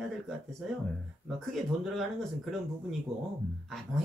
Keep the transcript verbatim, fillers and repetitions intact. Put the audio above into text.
될 것 같아서요. 네. 막 크게 돈 들어가는 것은 그런 부분이고 음. 아, 뭐.